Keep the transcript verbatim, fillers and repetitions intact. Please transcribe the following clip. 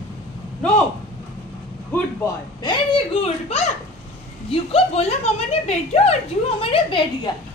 No, good boy, very good. वाह, जू को बोला मामा ने बैठो और जू हमारे बैठ गया।